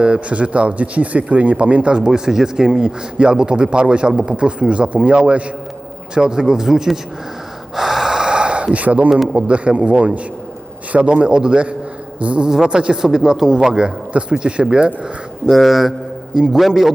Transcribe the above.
Przeżyta w dzieciństwie, której nie pamiętasz, bo jesteś dzieckiem i albo to wyparłeś, albo po prostu już zapomniałeś. Trzeba do tego wrócić i świadomym oddechem uwolnić. Świadomy oddech, zwracajcie sobie na to uwagę, testujcie siebie. Im głębiej